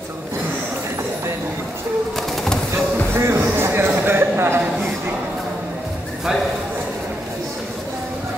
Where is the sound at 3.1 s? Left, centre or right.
Right.